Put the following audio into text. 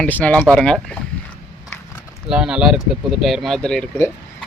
கண்டிஷனெல்லாம் பாருங்கள், எல்லாம் நல்லா இருக்குது, புது டயர் மாதிரி இருக்குது.